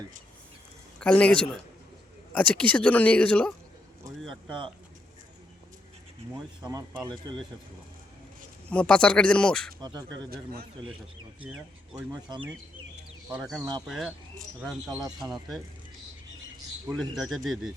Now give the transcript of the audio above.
কাল নিয়ে গেছিলো। আচ্ছা, কিসের জন্য নিয়ে গেছিলো? ওই একটা মহিষ আমার পালে চলে এসেছিলো। মানে পাচারকারীদের মোষ? পাচারকারীদের মহিষ চলে এসেছিলো। দিয়ে ওই মহিষ আমি পরাকে না পেয়ে রামতলা থানাতে পুলিশ ডেকে দিয়ে দিয়েছি।